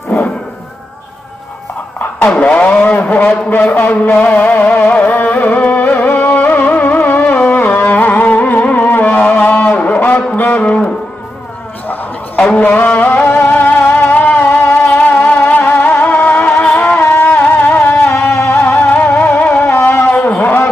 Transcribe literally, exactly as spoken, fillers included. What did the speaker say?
Allahu Akbar, Allahu Akbar, Allahu.